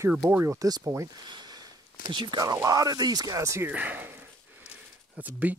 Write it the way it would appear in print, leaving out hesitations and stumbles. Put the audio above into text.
Pure boreal at this point, because you've got a lot of these guys here. That's beet.